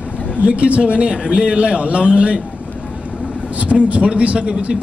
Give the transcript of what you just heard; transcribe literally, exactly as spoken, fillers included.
यो के छ भने हामीले यसलाई हल्लाउनलाई स्प्रिङ छोडिदिइसकेपछि।